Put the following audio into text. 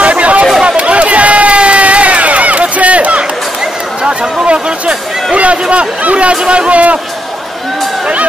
그렇지! 그렇지! 자, 잠그고, 그렇지! 무리하지 마! 무리하지 말고!